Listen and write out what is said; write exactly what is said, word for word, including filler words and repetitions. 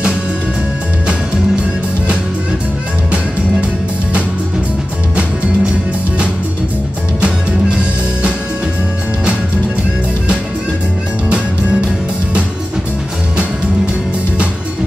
(no speech)